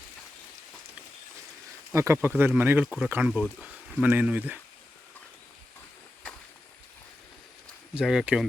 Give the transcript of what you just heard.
ಅಕ್ಕಪಕ್ಕದಲ್ಲಿ ಮನೆಗಳು ಕೂಡ ಕಾಣ್ಬೋದು. ಮನೆಯೂ ಇದೆ. ಜಾಗಕ್ಕೆ ಒಂದು.